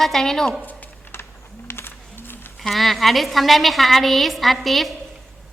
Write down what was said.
เข้าใจไหมลูก ค่ะ อาริสทำได้ไหมคะ อาริส อาติฟ